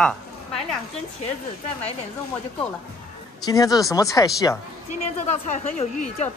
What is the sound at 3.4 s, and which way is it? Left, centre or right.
Speech, centre.